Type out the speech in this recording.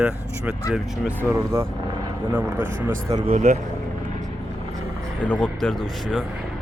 3 metre bir kümes var orada. Yine burada kümesler böyle. Helikopter de uçuyor.